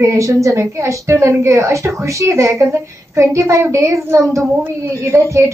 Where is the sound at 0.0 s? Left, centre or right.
Right.